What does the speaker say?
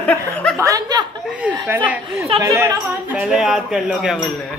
भांजा। पहले याद कर लो क्या बोल रहे हैं।